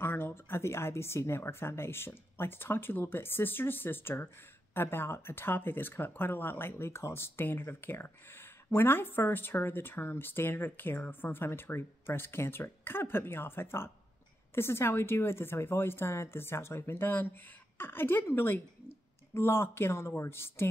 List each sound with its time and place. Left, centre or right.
0.0 s speech: left